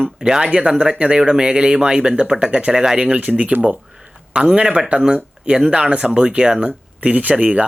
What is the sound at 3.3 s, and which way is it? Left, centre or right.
Speech, right.